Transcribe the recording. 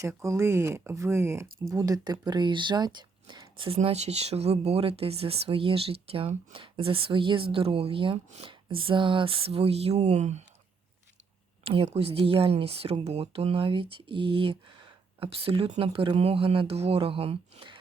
Коли ви будете переїжджати, це значить, що ви боретесь за своє життя, за своє здоров'я, за свою якусь діяльність, роботу навіть, і абсолютна перемога над ворогом.